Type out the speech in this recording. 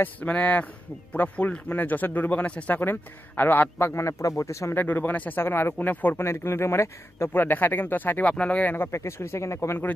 মানে পূৰা ফুল মানে জচত দৌৰিবৰ কাৰণে চেষ্টা কৰিম আৰু 8 পাক মানে পূৰা 3200 মিটাৰ দৌৰিবৰ কাৰণে চেষ্টা কৰিম। আৰু কোনে 4.8 কিলোমিটাৰ মাৰে, তো পূৰা দেখাই থাকিম। তো চাই থাকিব। আপোনালোকে এনেকুৱা প্ৰেক্টিচ কৰিছে কিনে কমেণ্ট কৰি।